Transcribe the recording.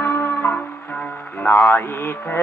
泣いて。